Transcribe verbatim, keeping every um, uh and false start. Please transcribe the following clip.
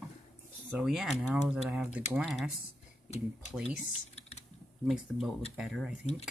So yeah, now that I have the glass in place, it makes the boat look better, I think.